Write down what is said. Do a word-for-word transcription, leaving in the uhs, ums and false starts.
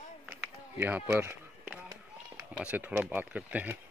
यहाँ पर माँ से थोड़ा बात करते हैं।